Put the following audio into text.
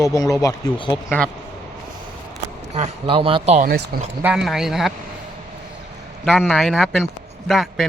Robot อยู่ครบนะครับ อ่ะเรามาต่อในส่วนของด้านในนะครับ ด้านในนะครับเป็น